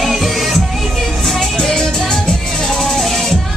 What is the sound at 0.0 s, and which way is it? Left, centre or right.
Music, centre.